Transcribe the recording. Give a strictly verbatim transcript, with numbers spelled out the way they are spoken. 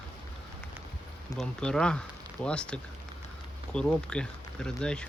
Бампера, пластик, коробки передач.